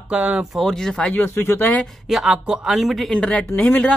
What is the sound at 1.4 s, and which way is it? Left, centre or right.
Speech, left.